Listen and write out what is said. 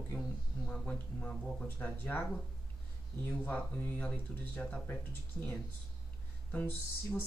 Coloquei uma boa quantidade de água e a leitura já está perto de 500. Então, se você